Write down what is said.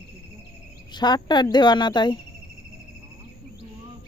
সার টার দেওয়া না তাই।